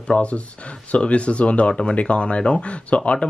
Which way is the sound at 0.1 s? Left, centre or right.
Left.